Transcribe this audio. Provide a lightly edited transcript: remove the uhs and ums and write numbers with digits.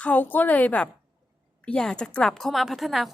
เขาก็เลยแบบ อยากจะกลับเข้ามาพัฒนา